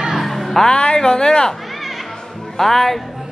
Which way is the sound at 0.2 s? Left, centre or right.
Centre.